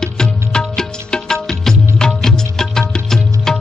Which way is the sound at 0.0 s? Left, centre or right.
Centre.